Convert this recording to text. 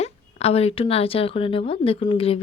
আবার একটু নাড়াচাড়া করে নেব। দেখুন গ্রেভি।